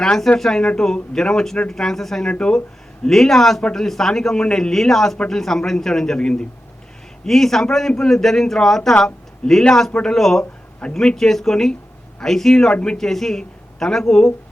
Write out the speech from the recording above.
Transfers అయినట్టు, జ్వరం వచ్చినట్టు ట్రాన్స్ఫర్స్ అయినట్టు లీలా హాస్పిటల్, స్థానికంగా ఉండే లీలా హాస్పిటల్ని సంప్రదించడం జరిగింది. ఈ సంప్రదింపులు జరిగిన తర్వాత లీలా హాస్పిటల్లో అడ్మిట్ చేసుకొని ఐసీయూలో అడ్మిట్ చేసి తనకు